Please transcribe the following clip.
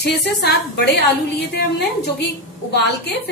6 से 7 बड़े आलू लिए थे हमने, जो कि उबाल के फिर।